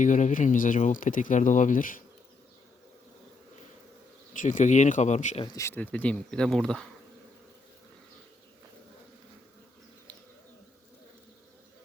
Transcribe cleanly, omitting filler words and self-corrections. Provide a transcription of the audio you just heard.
Görebilir miyiz acaba? Bu peteklerde olabilir. Çünkü yeni kabarmış. Evet, işte dediğim gibi de burada.